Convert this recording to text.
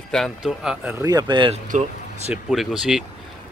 Intanto ha riaperto, seppure così.